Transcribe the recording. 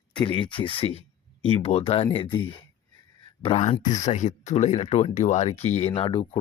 తెలియచేసి, ఈ బోధ అనేది భ్రాంతి సహితులైనటువంటి వారికి ఏనాడు.